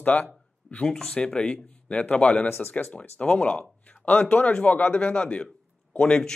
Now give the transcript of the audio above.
Estar juntos sempre aí, né, trabalhando essas questões. Então vamos lá. Ó. Antônio advogado é verdadeiro. Conectivo.